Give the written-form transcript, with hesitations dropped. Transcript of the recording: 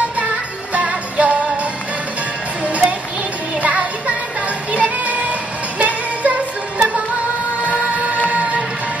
頑張るよ。素敵になりたい本気で目指すんだもん。